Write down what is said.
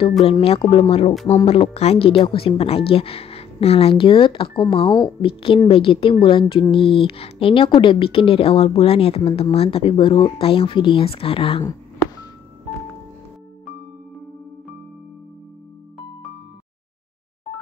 Bulan Mei aku belum memerlukan, jadi aku simpan aja. Nah lanjut aku mau bikin budgeting bulan Juni. Nah ini aku udah bikin dari awal bulan ya teman-teman, tapi baru tayang videonya sekarang.